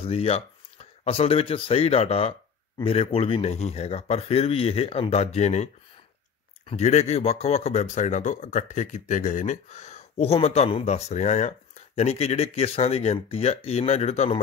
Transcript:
ਦੀ ਆ। ਅਸਲ ਦੇ ਵਿੱਚ ਸਹੀ ਡਾਟਾ ਮੇਰੇ ਕੋਲ ਵੀ ਨਹੀਂ ਹੈਗਾ, ਪਰ ਫਿਰ ਵੀ ਇਹ ਅੰਦਾਜ਼ੇ ਨੇ ਜਿਹੜੇ ਕਿ ਵੱਖ-ਵੱਖ ਵੈਬਸਾਈਟਾਂ ਤੋਂ ਇਕੱਠੇ ਕੀਤੇ ਗਏ ਨੇ, ਉਹ ਮੈਂ ਤੁਹਾਨੂੰ ਦੱਸ ਰਿਹਾ ਆ। ਯਾਨੀ ਕਿ ਜਿਹੜੇ ਕੇਸਾਂ ਦੀ ਗਿਣਤੀ ਆ, ਇਹਨਾਂ ਜਿਹੜੇ ਤੁਹਾਨੂੰ।